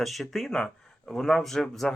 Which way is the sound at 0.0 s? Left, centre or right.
Centre.